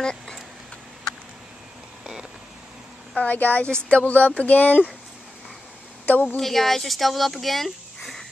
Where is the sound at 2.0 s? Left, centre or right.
Centre.